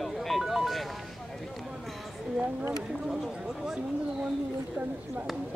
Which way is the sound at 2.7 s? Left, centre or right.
Centre.